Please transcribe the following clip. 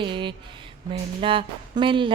ಮೆಲ್ಲ ಮೆಲ್ಲ.